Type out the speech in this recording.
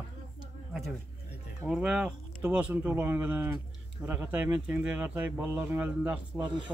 Айта бер. Қоңырбай аға, құтты болсын туылған күнің. Рақатаймен теңдей қартайып, балалардың алдында ақтықлардың.